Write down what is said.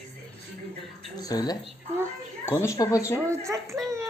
Söyle. Konuş babacığım. Hoşçakalın.